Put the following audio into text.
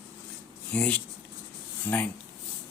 8, 9.